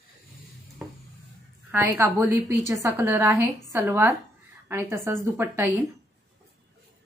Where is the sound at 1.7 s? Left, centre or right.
Centre.